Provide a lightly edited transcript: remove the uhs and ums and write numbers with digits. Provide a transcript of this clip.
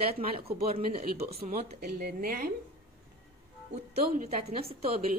3 معالق كبار من البقسماط الناعم، والتوابل بتاعتي نفس التوابل.